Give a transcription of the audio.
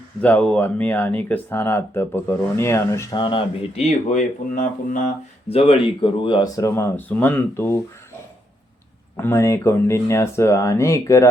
जाऊ आम्ही अनेक स्थानात तप करोनी अनुष्ठाना भेटी होय पुन्हा पुन्हा जवळी करू आश्रम. सुमंतू म्हणे कौंडिन्यास अनेक.